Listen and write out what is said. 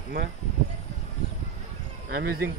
मग amazing.